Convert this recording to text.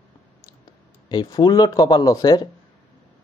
এই full load copper লসের।